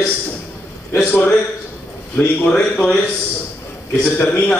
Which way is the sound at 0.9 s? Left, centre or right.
Left.